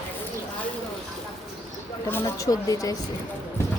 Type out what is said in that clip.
এটা মনে হয় সর্দি চাইছে।